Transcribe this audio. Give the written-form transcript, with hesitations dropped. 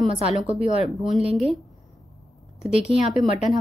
मसालों को भी और भून लेंगे। तो देखिए यहाँ पे मटन।